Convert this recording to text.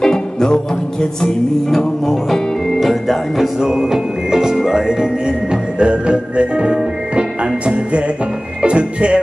No one can see me no more. A dinosaur is riding in my elevator. I'm too dead to care.